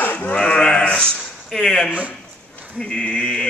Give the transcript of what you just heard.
Rest in peace.